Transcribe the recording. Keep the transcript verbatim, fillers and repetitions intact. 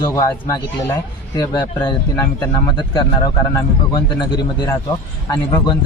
जो आज मागितलेला आहे ते प्रयत्न आम्ही त्यांना मदत करणार आहोत, कारण आम्ही भगवंत नगरीमध्ये राहतो आणि भगवंत.